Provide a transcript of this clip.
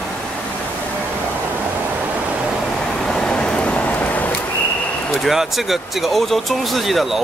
我觉得这个欧洲中世纪的楼。